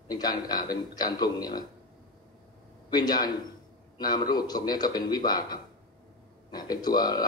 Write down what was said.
เป็นการปรุงเนี่ย วิญญาณ นามรูปตรงนี้ก็เป็นวิบาก นะเป็นตัว